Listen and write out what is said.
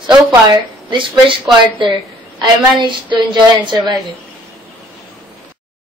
So far, this first quarter, I managed to enjoy and survive it.